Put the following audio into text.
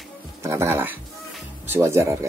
Tengah-tengah lah, masih wajar harga.